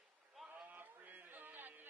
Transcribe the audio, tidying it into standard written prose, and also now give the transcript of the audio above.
Ah, pretty.